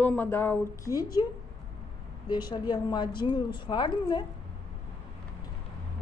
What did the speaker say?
Da orquídea, deixa ali arrumadinho os sphagnum, né?